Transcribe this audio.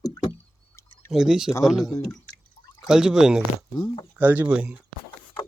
ఇది పర్లేదు, కలిసిపోయింది, కలిసిపోయింది.